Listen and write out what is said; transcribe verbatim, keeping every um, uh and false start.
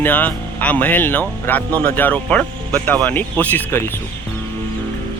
આ મહેલનો રાતનો નજારો પણ બતાવવાની કોશિશ કરીશું.